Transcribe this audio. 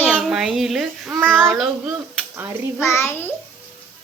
என் மயில், அழகு, அறிவு.